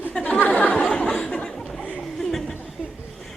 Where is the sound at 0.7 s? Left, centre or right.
Centre.